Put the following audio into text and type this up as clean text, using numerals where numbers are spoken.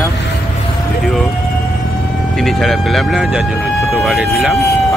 যদিও চিনি ছাড়া পেলাম না, যার জন্য ছোটো ভাঁড়ে নিলাম।